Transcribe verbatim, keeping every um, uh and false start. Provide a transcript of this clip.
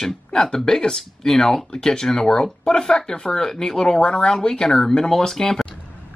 Not the biggest, you know, kitchen in the world, but effective for a neat little runaround weekend or minimalist camping.